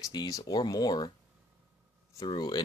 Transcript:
60s or more through.